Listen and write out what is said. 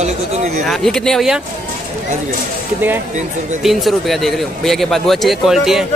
हाँ, ये कितने का भैया? कितने का है? 300 रुपये का। देख रहे हो भैया के पास बहुत अच्छी क्वालिटी है।